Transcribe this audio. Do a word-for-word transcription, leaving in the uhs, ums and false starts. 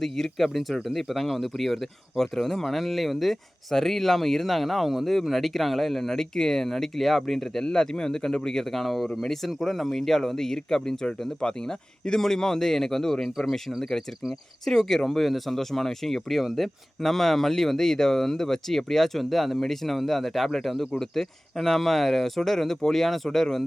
இருக்குது அப்படின்னு சொல்லிட்டு வந்து இப்போ தாங்க வந்து புரிய வருது. ஒருத்தர் வந்து மனநிலை வந்து சரியில்லாமல் இருந்தாங்கன்னா அவங்க வந்து நடிக்கிறாங்களா இல்லை நடிக்க நடிக்கலையா அப்படின்றது எல்லாத்தையுமே வந்து கண்டுபிடிக்கிறதுக்கான ஒரு மெடிசன் கூட நம்ம இந்தியாவில் வந்து இருக்குது அப்படின்னு சொல்லிட்டு வந்து பார்த்தீங்கன்னா இது மூலிமா வந்து எனக்கு வந்து ஒரு இன்ஃபர்மேஷன் வந்து கிடச்சிருக்குங்க. சரி, ஓகே, ரொம்ப வந்து சந்தோஷமான விஷயம். எப்படியோ வந்து நம்ம மல்லி வந்து இதை வந்து வச்சு எப்படியாச்சும் வந்து அந்த மெடிசனை வந்து அந்த டேப்லெட்டை வந்து கொடுத்து நம்ம சுடர் வந்து போலியான சுடர் வந்து.